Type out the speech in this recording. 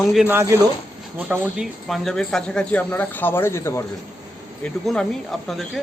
সঙ্গে না গেলেও মোটামুটি পাঞ্জাবের কাছাকাছি আপনারা খাবারে যেতে পারবেন, এটুকুন আমি আপনাদেরকে।